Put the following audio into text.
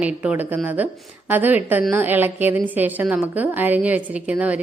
ഇട്ട് കൊടുക്കുന്നത്. അതും ഇട്ടൊന്ന് ഇളക്കിയതിന് ശേഷം നമുക്ക് അരിഞ്ഞു വെച്ചിരിക്കുന്ന ഒരു